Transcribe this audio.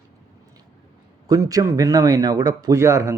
కొంచెం భిన్నమైనా కూడా పూజార్హం.